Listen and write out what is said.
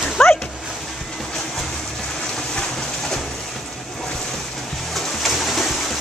Mike!